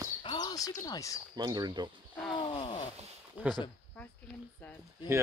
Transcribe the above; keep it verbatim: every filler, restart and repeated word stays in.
Oh, super nice. Mandarin duck. Oh, awesome. Basking in the sun. Yeah.